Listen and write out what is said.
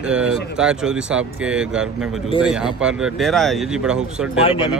ताहिर चौधरी साहब के घर में मौजूद है। यहाँ पर डेरा है ये जी, बड़ा खूबसूरत डेरा बना।